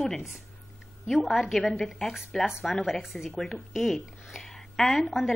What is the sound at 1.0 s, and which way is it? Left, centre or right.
A woman's voice, centre.